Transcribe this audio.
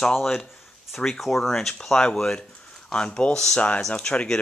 Solid 3/4 inch plywood on both sides. I'll try to get